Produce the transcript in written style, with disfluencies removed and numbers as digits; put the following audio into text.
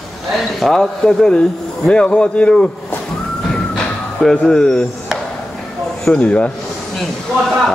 好，在这里没有破纪录，这是顺宇吗？嗯。